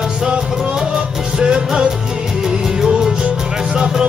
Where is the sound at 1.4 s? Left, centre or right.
Right.